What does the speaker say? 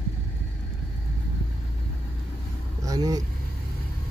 Yani.